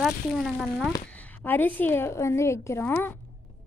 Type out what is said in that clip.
தீவனங்கள்லாம் அரிசி வந்து வைக்கிறோம்.